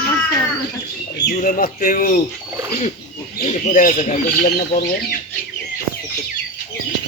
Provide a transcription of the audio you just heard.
জোরে মারতে হইব। এই যে পড়ে গেছে, বুঝলাম না পড়বো।